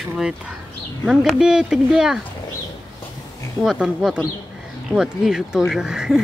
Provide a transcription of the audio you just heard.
Мангабей, ты где? Вот он, вот он. Вот, вижу тоже.